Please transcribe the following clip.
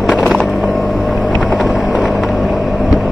(no speech)